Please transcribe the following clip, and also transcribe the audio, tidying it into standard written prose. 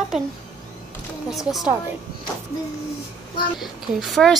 Happen. Let's get started. Okay, first.